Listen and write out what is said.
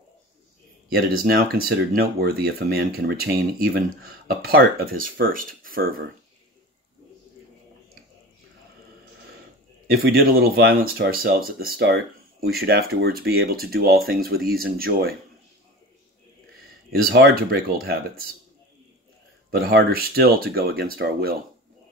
Yet it is now considered noteworthy if a man can retain even a part of his first fervor. If we did a little violence to ourselves at the start, we should afterwards be able to do all things with ease and joy. It is hard to break old habits, but harder still to go against our will.